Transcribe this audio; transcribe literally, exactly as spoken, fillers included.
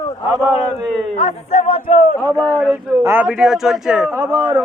আবার হবে। আসছে বছর। আবার এসো। হ্যাঁ, ভিডিও চলছে। আবার।